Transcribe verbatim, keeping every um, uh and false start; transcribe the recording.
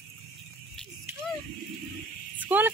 School.